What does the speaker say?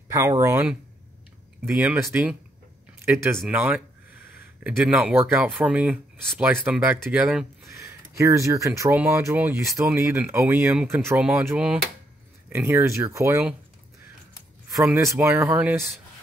Power on the MSD. It does not. It did not work out for me. Spliced them back together. Here's your control module. You still need an OEM control module. And here's your coil. From this wire harness,